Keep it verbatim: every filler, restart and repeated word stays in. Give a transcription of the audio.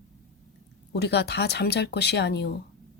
우리가 다 잠잘 것이 아니오.